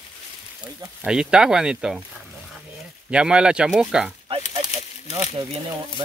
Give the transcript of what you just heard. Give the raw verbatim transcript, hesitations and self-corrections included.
Oiga. Ahí está, Juanito. Vamos a ver. Llama a la chamusca. Ay, ay, ay. No, se viene.